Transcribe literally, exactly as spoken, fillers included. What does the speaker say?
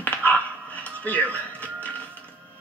Ah, it's for you.